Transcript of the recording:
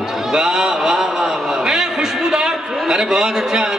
वाह वाह वाह वाह। मैं खुशबूदार फूल। अरे बहुत अच्छा।